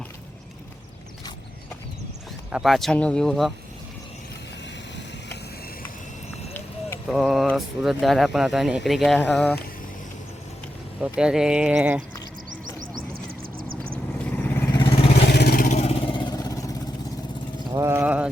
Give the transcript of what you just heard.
આ પાછળનું વ્યૂ હ. તો સુરત દાદા પણ અત્યારે નીકળી ગયા હ. તો અત્યારે હવે.